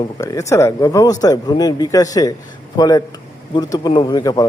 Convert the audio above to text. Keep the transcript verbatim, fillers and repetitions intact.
উপকারী। এছাড়া গর্ভাবস্থায় ভ্রূণের বিকাশে ফলেট গুরুত্বপূর্ণ ভূমিকা পালন।